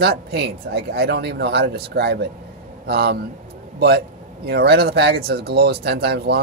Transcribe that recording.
Not paint. I don't even know how to describe it. But, you know, right on the package it says glows 10 times longer.